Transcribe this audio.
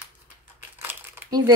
Em vez